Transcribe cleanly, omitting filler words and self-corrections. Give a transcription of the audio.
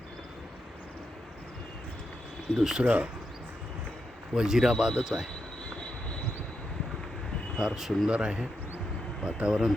दुसरं वझिराबादच आहे. फार सुंदर आहे वातावरण.